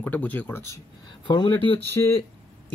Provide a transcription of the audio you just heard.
অঙ্কটা বুঝিয়ে করাচ্ছি। ফর্মুলাটি হচ্ছে।